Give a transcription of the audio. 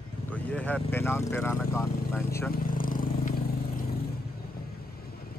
तो ये है पेनांग पेरानाकान मेंशन।